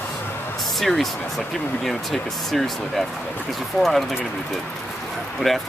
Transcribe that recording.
Seriousness, like people began to take us seriously after that, because before I don't think anybody did. But after